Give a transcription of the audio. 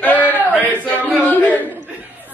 Hey, made some milk.